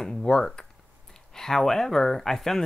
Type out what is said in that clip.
Work. However, I found